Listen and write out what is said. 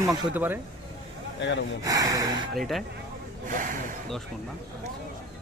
মাংস হতে পারে? 11 মণ। 11 মণ। আর এটা 10 মণ না?